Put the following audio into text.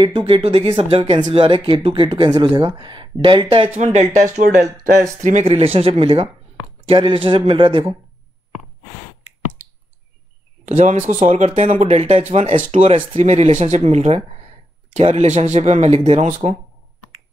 K2 K2 देखिए सब जगह कैंसिल हो जा रहा है, K2 K2 cancel हो जाएगा। Delta H1 delta H2 और डेल्टा H3 में एक रिलेशनशिप मिलेगा। क्या रिलेशनशिप मिल रहा है देखो, तो जब हम इसको सॉल्व करते हैं तो हमको delta H1 H2 और H3 में रिलेशनशिप मिल रहा है। क्या रिलेशनशिप है मैं लिख दे रहा हूँ उसको।